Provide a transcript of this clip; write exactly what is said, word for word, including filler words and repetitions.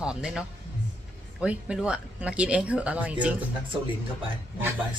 หอมด้วยเนาะ โอ้ยไม่รู้อะมากินเองเหอะอร่อยจริง เจอสำนักเซาหลินเข้าไปมอบ่าย